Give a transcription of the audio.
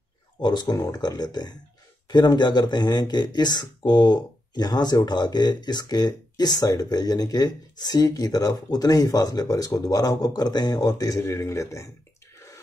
और उसको नोट कर लेते हैं। फिर हम क्या करते हैं कि इसको यहाँ से उठा के इसके इस साइड पे यानी कि सी की तरफ उतने ही फासले पर इसको दोबारा हुकअप करते हैं और तीसरी रीडिंग लेते हैं।